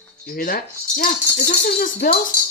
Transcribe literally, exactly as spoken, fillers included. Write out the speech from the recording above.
You hear that? Yeah, is this just bills?